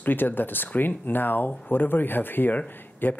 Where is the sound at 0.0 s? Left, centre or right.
Left.